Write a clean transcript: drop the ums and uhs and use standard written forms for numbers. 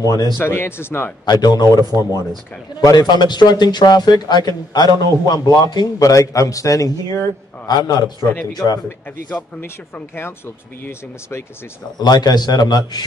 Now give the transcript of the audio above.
1 is. So the answer's no. I don't know what a Form 1 is. Okay. But if I'm obstructing traffic, I don't know who I'm blocking, but I'm standing here. Right. I'm not obstructing traffic. Have you got permission from council to be using the speaker system? Like I said, I'm not sure.